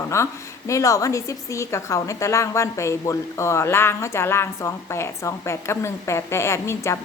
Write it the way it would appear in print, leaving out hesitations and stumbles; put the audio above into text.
เนาะในรอบวันที่14กับเขาในตารางวันไปบนล่างเนาะจ้ะล่าง28 28กับ18แต่แอดมินจับ